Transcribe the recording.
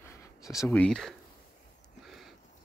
Is this a weed?